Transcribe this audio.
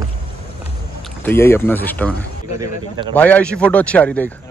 तो यही अपना सिस्टम है। भाई आयुषी फोटो अच्छी आ रही देख।